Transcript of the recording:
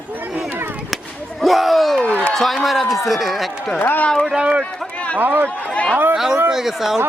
Wow, ছয় মারা দিছে একটা। Out out out out. Out হয়ে গেছে, আউট।